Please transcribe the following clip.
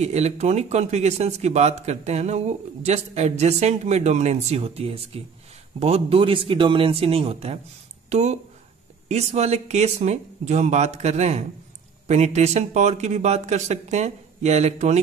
Electronic configurations की बात करते हैं ना, वो जस्ट एडजेसेंट में डोमिनेंसी होती है इसकी, बहुत दूर इसकी डोमिनेंसी नहीं होता है। तो इस वाले केस में जो हम बात कर रहे हैं, पेनिट्रेशन पावर की भी बात कर सकते हैं या इलेक्ट्रॉनिक।